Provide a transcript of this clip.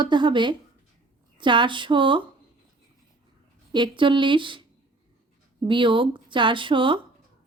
করতে হবে 441 বিয়োগ 400।